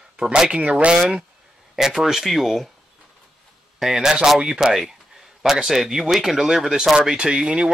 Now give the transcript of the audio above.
for making the run and for his fuel, and that's all you pay. Like I said, we can deliver this RV to you anywhere.